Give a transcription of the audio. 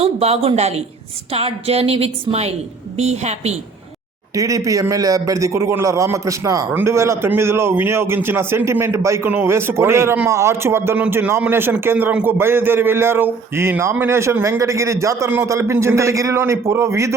బాగుండాలి. Start journey with smile, be happy. TDP MLA అభ్యర్థి కురుగొండ్ల రామకృష్ణ 2009లో వినియోగించిన సెంటిమెంట్ బైకును వేసుకుని పోలేరమ్మ ఆర్చ్ వద్ద నుంచి నామినేషన్ కేంద్రంకు బయలుదేరి వెళ్లారు. ఈ నామినేషన్ వెంకటగిరి జాతరను తలపించింది. వెంకటగిరిలోని పుర వీధులు.